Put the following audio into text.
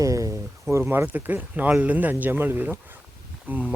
ஒரு மரத்துக்கு 4லேருந்து 5 ml வீதம்.